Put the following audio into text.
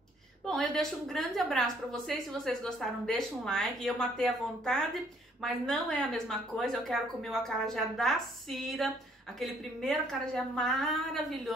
Bom, eu deixo um grande abraço para vocês. Se vocês gostaram, deixa um like. Eu matei à vontade, mas não é a mesma coisa. Eu quero comer o acarajé da Cira, aquele primeiro acarajé maravilhoso.